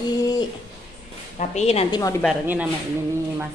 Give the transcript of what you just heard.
Tapi nanti mau dibarengin sama ini nih, Mas.